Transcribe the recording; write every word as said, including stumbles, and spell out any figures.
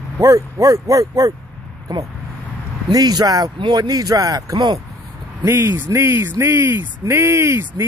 Work, work, work, work. Come on. Knee drive, more knee drive. Come on. Knees, knees, knees, knees, knees.